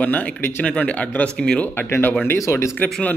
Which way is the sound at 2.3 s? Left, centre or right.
Left.